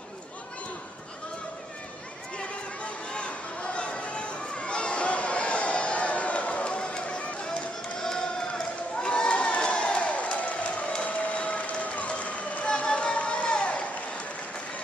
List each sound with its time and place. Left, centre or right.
3.1 s chatter: left
8.0 s crowd: centre